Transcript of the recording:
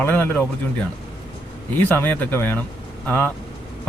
വളരെ നല്ലൊരു ഓപ്പർച്യൂണിറ്റിയാണ്. ഈ സമയത്തൊക്കെ വേണം ആ.